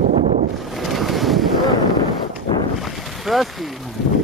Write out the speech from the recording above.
Trusty.